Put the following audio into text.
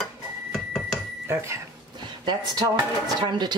Okay, that's telling me it's time to